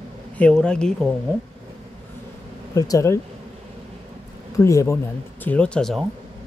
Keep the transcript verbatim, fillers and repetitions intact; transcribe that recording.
해오라기로 글자를 분리해보면 길로자죠.